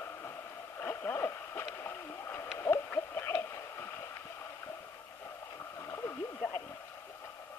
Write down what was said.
I got it. Oh, I got it. Oh, you got it.